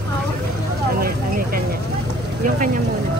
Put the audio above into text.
Ano yung kanya? Yung kanya muna.